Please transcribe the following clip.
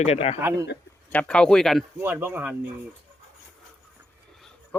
กันอ่ะ อัน จับเข้าคุยกัน งวดบ่หันนี่